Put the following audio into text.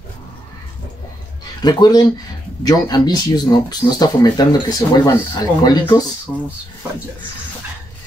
Recuerden, Young Ambitious no, pues no está fomentando que se vuelvan alcohólicos. Somos payasos.